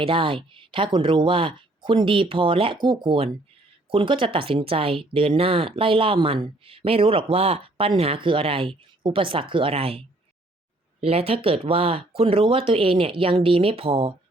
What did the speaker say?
ได้ ถ้าคุณรู้ว่าคุณดีพอและคู่ควร คุณก็จะตัดสินใจเดินหน้าไล่ล่ามัน ไม่รู้หรอกว่าปัญหาคืออะไร อุปสรรคคืออะไร และถ้าเกิดว่าคุณรู้ว่าตัวเองเนี่ยยังดีไม่พอ